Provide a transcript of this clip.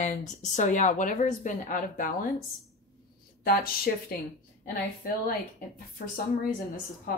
And so yeah, whatever has been out of balance, that's shifting. And I feel like for some reason this is popping.